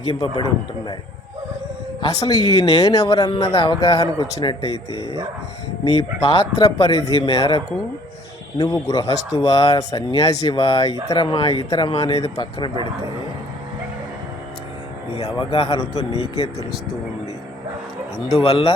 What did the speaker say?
బిగింపబడి ఉంటున్నాయి. అసలు ఈ నేనెవరన్నది అవగాహనకు వచ్చినట్టయితే నీ పాత్ర పరిధి మేరకు నువ్వు గృహస్థువా, సన్యాసివా, ఇతరమా ఇతరమా అనేది పక్కన పెడితే నీ అవగాహనతో నీకే తెలుస్తూ ఉంది. అందువల్ల.